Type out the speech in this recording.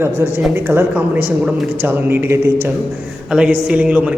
Observe చేయండి. Colour combination కూడా మనకి చాలా నీట్గా అయితే ఇచ్చారు. అలాగే సీలింగ్లో మనకి.